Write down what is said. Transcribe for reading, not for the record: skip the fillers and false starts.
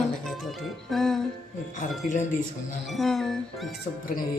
బెండకాయతోటి అరకిలో తీసుకున్నాను. శుభ్రంగా.